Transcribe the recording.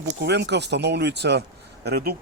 Буковинка встановлюється редуктор.